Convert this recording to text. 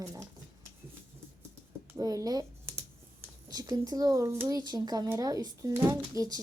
Böyle çıkıntılı olduğu için kamera üstünden geçecek.